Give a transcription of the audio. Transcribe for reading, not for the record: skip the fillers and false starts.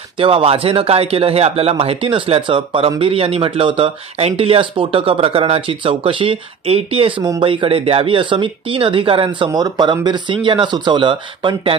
तेव्हा वाझेनं काय केलं हे आपल्याला माहिती नसल्याचं परमबीर यांनी म्हटलं होतं. अँटिलिया स्फोटक प्रकरणाची चौकशी ATS मुंबईकडे द्यावी असं मी 3 अधिकाऱ्यांसमोर परमबीर सिंग यांना सुचवलं, पण